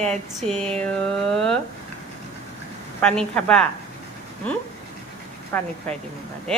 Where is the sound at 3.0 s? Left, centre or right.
Centre.